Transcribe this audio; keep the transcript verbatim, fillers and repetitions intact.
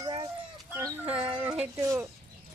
একটু।